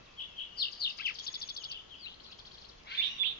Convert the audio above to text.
(no speech)